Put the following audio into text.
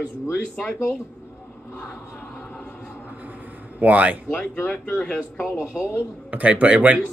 Is recycled. Why? Flight director has called a hold. Okay, but it went.